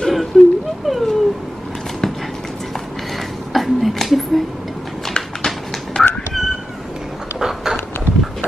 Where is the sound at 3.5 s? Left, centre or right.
Centre.